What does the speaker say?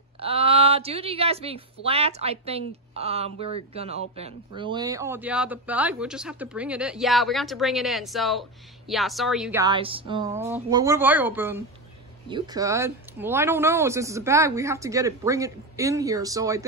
Due to you guys being flat, I think, we're gonna open. Really? Oh, yeah, the bag, we'll just have to bring it in. Yeah, we're gonna have to bring it in, so, yeah, sorry, you guys. Oh, well, what if I open? You could. Well, I don't know. Since it's a bag, we have to get it, bring it in here, so I think.